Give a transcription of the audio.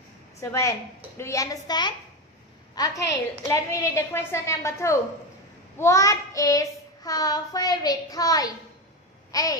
7. Do you understand? Okay, let me read the question number 2. What is her favorite toy? A.